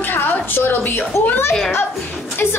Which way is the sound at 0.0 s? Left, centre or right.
Left.